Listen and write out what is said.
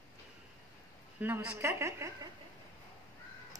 ନମସ୍କାର।